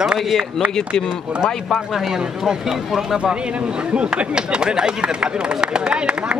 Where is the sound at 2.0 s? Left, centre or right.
Centre.